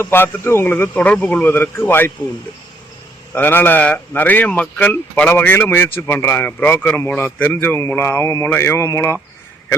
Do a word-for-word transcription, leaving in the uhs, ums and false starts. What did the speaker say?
பார்த்துட்டு உங்களுக்கு தொடர்பு கொள்வதற்கு வாய்ப்பு உண்டு. அதனால் நிறைய மக்கள் பல வகையில் முயற்சி பண்ணுறாங்க. புரோக்கர் மூலம், தெரிஞ்சவங்க மூலம், அவங்க மூலம், இவங்க மூலம்.